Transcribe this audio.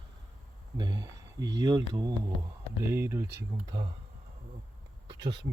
네, 이 2열도 레일을 지금 다 붙였습니다.